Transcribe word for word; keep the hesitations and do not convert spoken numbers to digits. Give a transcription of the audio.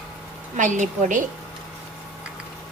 മല്ലിപ്പൊടി.